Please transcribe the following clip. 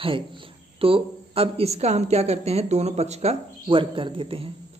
है। तो अब इसका हम क्या करते हैं, दोनों पक्ष का वर्ग कर देते हैं।